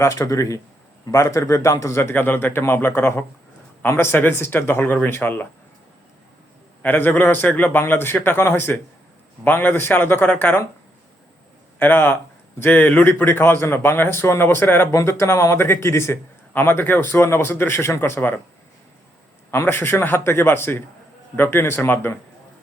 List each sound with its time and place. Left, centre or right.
0.0 s a man's voice: left
6.8 s a man's voice: left
11.8 s speech: left
14.9 s speech: left
19.5 s speech: left